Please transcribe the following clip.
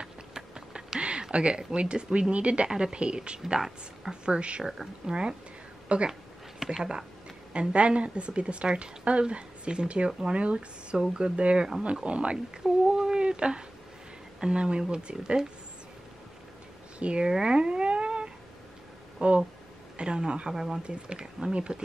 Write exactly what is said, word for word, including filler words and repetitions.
Okay, we just, we needed to add a page. That's for sure, right? Okay, so we have that. And then this will be the start of season two. Wonwoo looks so good there. I'm like, oh my god. And then we will do this here. Oh, I don't know how I want these. Okay, let me put these.